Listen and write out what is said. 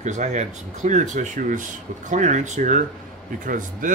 Because I had some clearance issues with Clarence here, because